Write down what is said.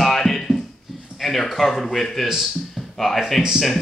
And they're covered with this, I think,